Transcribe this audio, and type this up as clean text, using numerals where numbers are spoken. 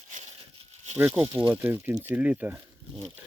Прикопувати в кінці літа. От.